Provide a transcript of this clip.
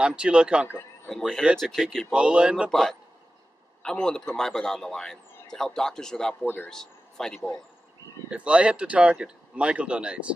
I'm Thilo Konkel, and we're here to kick Ebola in the butt. I'm willing to put my butt on the line to help Doctors Without Borders fight Ebola. If I hit the target, Michael donates.